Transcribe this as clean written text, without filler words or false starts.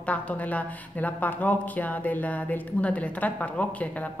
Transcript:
Nella parrocchia, una delle tre parrocchie che è la